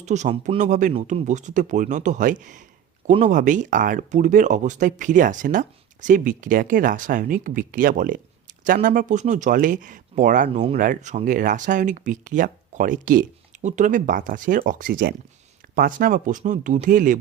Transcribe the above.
সম্পূর্ণভাবে নতুন বস্তুতে পরিণত হয়, কোনোভাবেই আর পূর্বের অবস্থায় ফিরে আসে না, সেই বিক্রিয়াকে রাসায়নিক বিক্রিয়া বলে। 4 নম্বর প্রশ্ন, জলে পড়া নোংরার সঙ্গে রাসায়নিক বিক্রিয়া করে কে? উত্তর হবে বাতাসের অক্সিজেন। 5 নম্বর প্রশ্ন, দুধে লেবু।